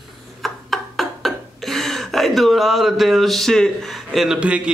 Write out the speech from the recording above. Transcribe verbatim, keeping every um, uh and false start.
They doing all the damn shit in the pinky.